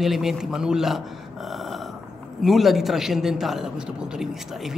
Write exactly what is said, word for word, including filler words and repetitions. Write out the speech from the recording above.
Elementi, ma nulla, eh, nulla di trascendentale da questo punto di vista.